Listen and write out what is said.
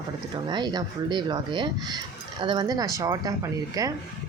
படுத்துட்டோங்க. இதான் full day vlog. அதை வந்து நான் ஷார்ட்டாக பண்ணியிருக்கேன்.